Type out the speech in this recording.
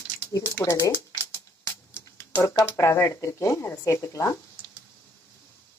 இது கூடவே ஒரு கப் ரவை எடுத்திருக்கேன், அதை சேர்த்துக்கலாம்.